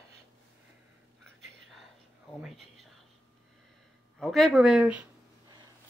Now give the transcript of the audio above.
Look at cheese sauce. Homemade cheese sauce. Okay, Pooh Bears.